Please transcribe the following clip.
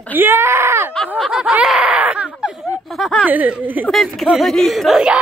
Yeah! Yeah! Let's go, Nico. Let's go!